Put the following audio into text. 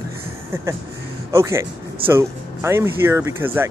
Okay, so I am here because that